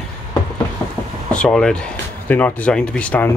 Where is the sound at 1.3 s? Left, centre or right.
Centre.